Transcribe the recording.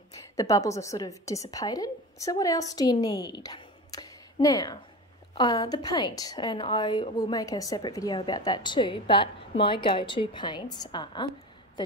The bubbles have sort of dissipated. So what else do you need? Now, the paint, and I will make a separate video about that too, but my go-to paints are the